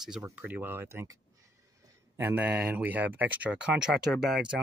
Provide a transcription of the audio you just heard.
These work pretty well, I think. And then we have extra contractor bags down.